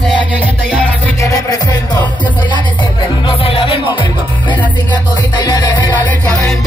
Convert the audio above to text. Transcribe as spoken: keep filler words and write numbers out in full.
Años en esto y ahora soy que represento. Yo soy la de siempre, no soy la del momento. Me la sigue todita y le dejé la leche adentro.